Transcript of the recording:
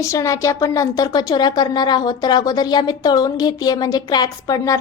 मिश्रणाचे आपण नंतर कचोऱ्या करणार आहोत, तर अगोदर या मी तळून घेतेय, म्हणजे क्रॅक्स पडणार.